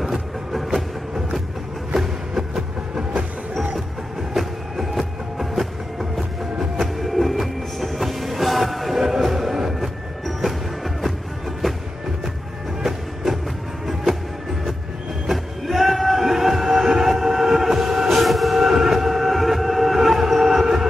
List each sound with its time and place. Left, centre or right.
0.0 s music: centre
2.0 s a sound: centre
3.0 s train: centre
4.3 s music: centre
12.8 s music: centre
15.2 s train: centre